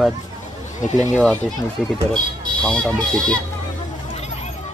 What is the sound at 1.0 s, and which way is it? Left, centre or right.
Speech, centre.